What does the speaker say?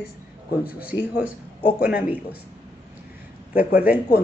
con sus hijos o con amigos. Recuerden.